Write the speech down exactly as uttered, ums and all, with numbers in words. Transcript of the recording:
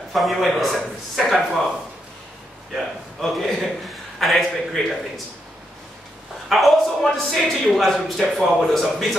From you in the second form. Yeah, okay? And I expect greater things. I also want to say to you as we step forward, some bits.